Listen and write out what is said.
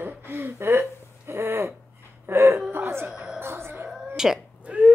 Pause it. Pause it.